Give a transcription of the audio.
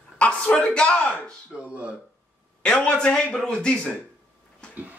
I swear to gosh. No lie. And I want to hate, but it was decent.